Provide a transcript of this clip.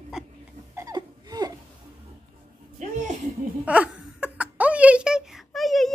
Oh, yeah. Ay, ay.